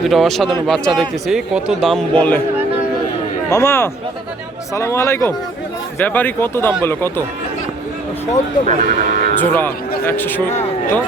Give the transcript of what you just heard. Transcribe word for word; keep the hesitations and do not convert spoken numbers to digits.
দুটো অসাধারণ বাচ্চা দেখতেছি, কত দাম বলে মামা? সালাম আলাইকুম। ব্যাপারী কত দাম বলে? কত জোড়া? একশো সত্তর।